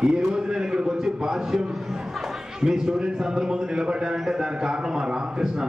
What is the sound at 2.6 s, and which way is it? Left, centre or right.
A man's voice, centre.